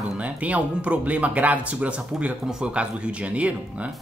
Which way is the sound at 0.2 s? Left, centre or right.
Right.